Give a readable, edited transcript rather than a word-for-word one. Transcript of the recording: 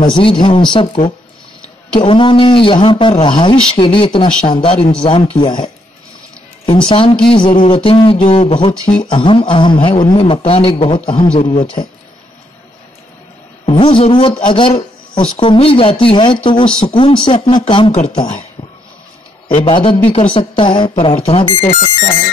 मज़ीद हैं उन सबको कि उन्होंने यहाँ पर रहाइश के लिए इतना शानदार इंतज़ाम किया है। इंसान की ज़रूरतें जो बहुत ही अहम अहम है, उनमें मकान एक बहुत अहम ज़रूरत है। वो ज़रूरत अगर उसको मिल जाती है तो वो सुकून से अपना काम करता है, इबादत भी कर सकता है, प्रार्थना भी कर सकता है।